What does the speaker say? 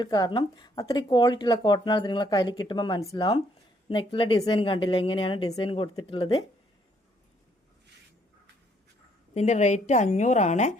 കാരണം അത്രയും ക്വാളിറ്റിയുള്ള കോട്ടണാണ് നിങ്ങളെ കയ്യിൽ കിട്ടുമ്പോൾ മനസ്സിലാവും. നെക്കിലെ ഡിസൈൻ കണ്ടില്ല, എങ്ങനെയാണ് ഡിസൈൻ കൊടുത്തിട്ടുള്ളത്. ഇതിന്റെ റേറ്റ് 500 ആണ്.